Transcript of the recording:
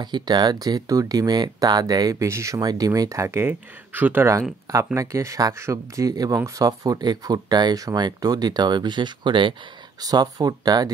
পাখিটা যেহেতু ডিমে তা দেয়, বেশি সময় ডিমেই থাকে, সুতরাং আপনাকে শাকসবজি এবং soft food, egg ফুডটা এই সময় একটু দিতে হবে। বিশেষ করে সফট ফুডটা।